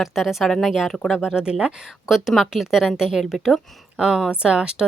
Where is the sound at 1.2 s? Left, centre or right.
Right.